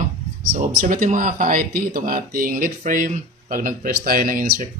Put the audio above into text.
So observe natin mga ka-IT itong ating lead frame. Pag nag-press tayo ng insert